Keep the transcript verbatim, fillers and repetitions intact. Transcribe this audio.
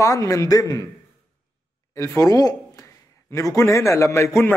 طبعا من ضمن الفروق ان بيكون هنا لما يكون.